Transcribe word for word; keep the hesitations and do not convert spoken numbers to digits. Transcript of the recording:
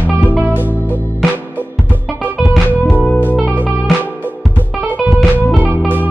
(no speech)